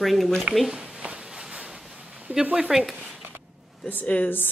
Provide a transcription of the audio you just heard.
Bring you with me. Good boy, Frank. This is